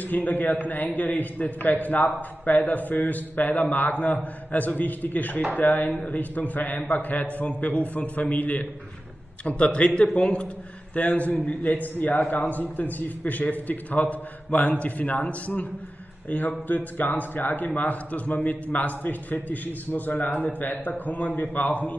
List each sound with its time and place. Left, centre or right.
0.0 s a man's voice: left